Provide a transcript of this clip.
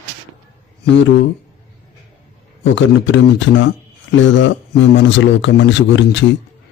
మీరు ఒకరిని ప్రేమించిన లేదా మీ మనసులో ఒక మనిషి గురించి.